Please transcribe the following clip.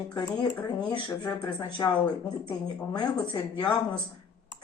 Лікарі раніше вже призначали дитині омегу, цей діагноз.